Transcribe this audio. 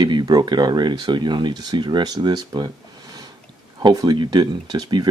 Maybe you broke it already, so you don't need to see the rest of this, but hopefully you didn't. Just be